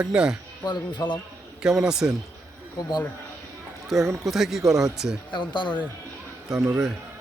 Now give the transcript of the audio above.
না। ওয়ালাইকুম সালাম। কেমন আছেন? খুব ভালো। তো এখন কোথায় কি করা হচ্ছে? এখন তানোরে। তানোরে।